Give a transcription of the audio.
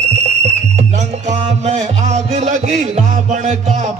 लंका में आग लगी, रावण का।